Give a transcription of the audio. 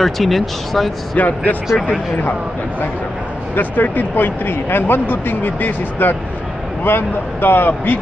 13-inch size? Yeah, that's 13 and a half. Yeah, thank you, sir. That's 13.3. And one good thing with this is that when the big